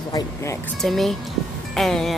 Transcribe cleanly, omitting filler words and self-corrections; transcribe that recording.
Right next to me, and.